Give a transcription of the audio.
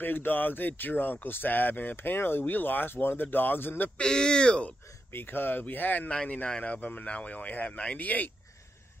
Big dogs? It's your Uncle Sav, and apparently we lost one of the dogs in the field because we had 99 of them and now we only have 98.